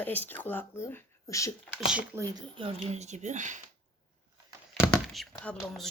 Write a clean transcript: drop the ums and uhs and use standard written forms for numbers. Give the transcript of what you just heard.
Eski kulaklığım ışıklıydı gördüğünüz gibi. Şimdi kablomuzu